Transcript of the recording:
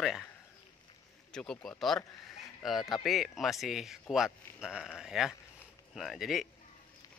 Ya, cukup kotor, tapi masih kuat. Nah ya, nah jadi.